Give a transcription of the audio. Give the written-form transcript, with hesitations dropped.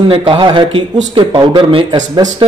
ने कहा है कि उसके पाउडर में एस्बेस्टस।